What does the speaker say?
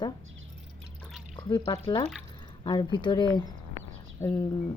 খুবই পাতলা, আর ভিতরে ওই।